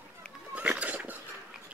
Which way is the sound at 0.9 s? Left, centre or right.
Right.